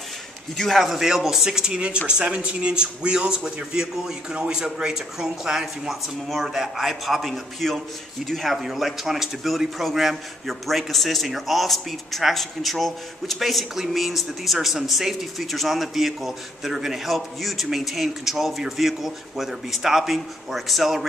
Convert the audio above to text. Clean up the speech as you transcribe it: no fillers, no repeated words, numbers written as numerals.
You do have available 16-inch or 17-inch wheels with your vehicle. You can always upgrade to chromeclad if you want some more of that eye-popping appeal. You do have your electronic stability program, your brake assist, and your all-speed traction control, which basically means that these are some safety features on the vehicle that are going to help you to maintain control of your vehicle, whether it be stopping or accelerating.